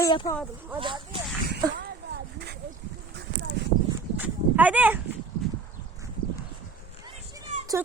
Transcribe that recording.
Yapamadım. Hadi. Hadi. Türk.